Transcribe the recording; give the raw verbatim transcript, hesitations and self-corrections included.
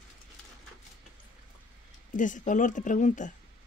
De ese color te pregunta.